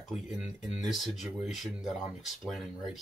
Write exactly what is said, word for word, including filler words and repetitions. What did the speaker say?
In, in this situation that I'm explaining right